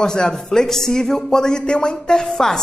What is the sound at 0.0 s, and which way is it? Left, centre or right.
A man's voice, centre.